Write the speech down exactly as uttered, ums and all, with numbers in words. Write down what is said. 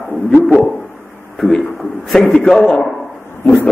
Njupuk duitku. Sing digawa.